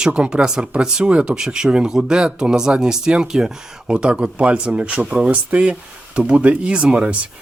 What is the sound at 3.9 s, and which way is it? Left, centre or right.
Speech, right.